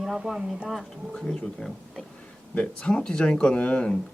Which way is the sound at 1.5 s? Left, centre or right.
Centre.